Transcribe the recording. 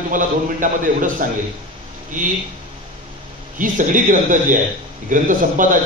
तुम्हाला 2 मिनिटांमध्ये एवढंच सांगेल की ही सगळी ग्रंथ जी आहे, ही ग्रंथसंपदा.